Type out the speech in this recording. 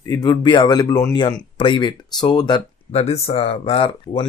It would be available only on private. So that is where